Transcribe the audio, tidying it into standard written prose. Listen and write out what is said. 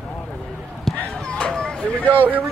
Here we go, here we